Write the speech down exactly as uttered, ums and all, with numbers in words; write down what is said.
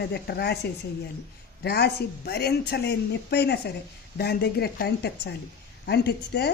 మీద ఇట్ట రాసేసేయాలి. రాసి భరించలేని నొప్పి అయినా సరే దాని దగ్గర ఇట్ట అంటించాలి. అంటించితే.